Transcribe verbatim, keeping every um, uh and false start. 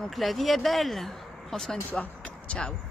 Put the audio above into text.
Donc la vie est belle. Prends soin de toi. Ciao.